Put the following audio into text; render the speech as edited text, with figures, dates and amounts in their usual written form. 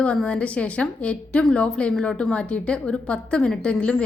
വന്നതിന് ശേഷം ഏറ്റവും ലോ ഫ്ലെയിമിലോട്ട് മാറ്റിയിട്ട് ഒരു 10 മിനിറ്റെങ്കിലും.